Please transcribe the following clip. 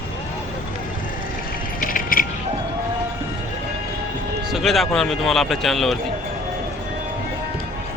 सगळे दाखवणार मी तुम्हाला आपल्या चॅनलवरती.